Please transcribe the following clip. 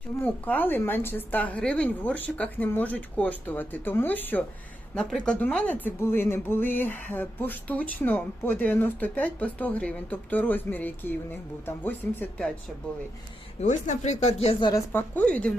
Чому кали менше 100 гривень в горщиках не можуть коштувати? Тому що, наприклад, у мене цибулини були поштучно по 95, по 100 гривень, тобто розмір, який у них був, там 85 ще були. І ось, наприклад, я зараз пакую і дивлюся.